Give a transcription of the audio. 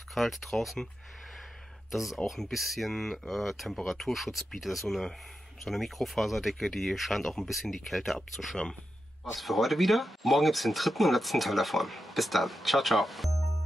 Kalt draußen, dass es auch ein bisschen Temperaturschutz bietet. Das ist so eine Mikrofaserdecke, die scheint auch ein bisschen die Kälte abzuschirmen. Was für heute wieder. Morgen gibt es den dritten und letzten Teil davon. Bis dann. Ciao, ciao.